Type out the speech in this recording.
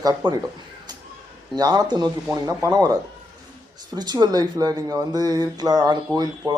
Cut பண்ணிடும். ஞானத்தை நோக்கி போனீங்கன்னா பணம் வராது. ஸ்பிரிச்சுவல் லைஃப்பில் நீங்கள் வந்து இருக்கலாம், கோயிலுக்கு போகலாம்.